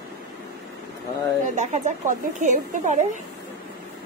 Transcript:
দেখা যাক কত খেয়ে উঠতে পারে।